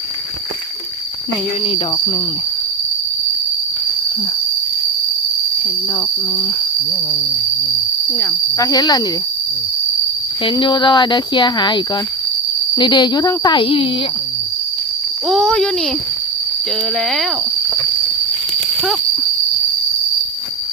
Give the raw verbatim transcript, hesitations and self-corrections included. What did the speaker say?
นี่อยู่นี่ดอกหนึ่งเนี่ย น่ะ เห็นดอกหนึ่ง เนี่ยมัน อย่างก็เห็นแล้วนี่ดิ เห็นอยู่แต่ว่าเดี๋ยวเคลียร์หาอีกก่อน นี่เดอยู่ทางใต้อีหลี โอ้อยู่นี่ เจอแล้ว ฮึบ